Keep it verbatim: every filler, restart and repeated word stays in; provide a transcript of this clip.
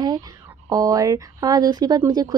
है। और हाँ, दूसरी बात, मुझे खुद।